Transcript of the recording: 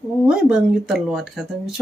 โอ้ย เบิ่งอยู่ตลอดค่ะท่านผู้ช